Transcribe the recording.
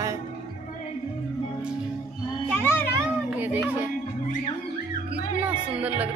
है। ये देखिए कितना सुंदर लग रहा।